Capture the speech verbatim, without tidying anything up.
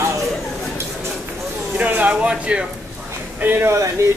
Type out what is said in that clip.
You know that I want you, and you know that I need.